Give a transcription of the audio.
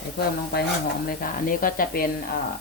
ใส่เพิ่มลงไปให้หอมเลยค่ะ อันนี้ก็จะเป็น